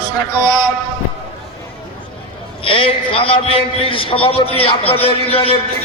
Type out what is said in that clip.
সাখাওয়াত, এই থানা বিএনপির সভাপতি, আপনাদের ইউনিয়নের।